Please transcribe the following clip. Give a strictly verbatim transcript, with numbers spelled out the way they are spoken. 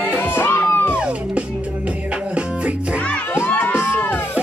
Looking in the mirror, freak, freak, looking so.